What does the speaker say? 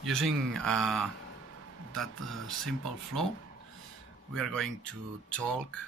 Using that simple flow, we are going to talk